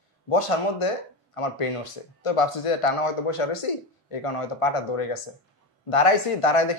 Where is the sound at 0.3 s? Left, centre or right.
Left.